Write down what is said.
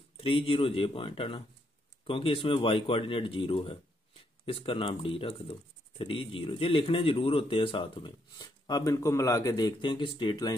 3 0 ये पॉइंट है ना, क्योंकि इसमें y coordinate 0 है, इसका नाम D रख दो, 3 0। ये लिखने जरूर होते हैं साथ में। अब इनको मिला के देखते हैं कि स्ट्रेट लाइन।